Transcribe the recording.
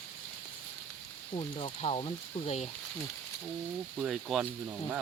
ปูนดอกเถามันเปื่อยนี่ โอ้เปื่อยก่อนพี่น้องมา